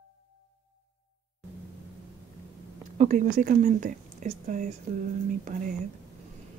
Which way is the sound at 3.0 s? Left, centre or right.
Right.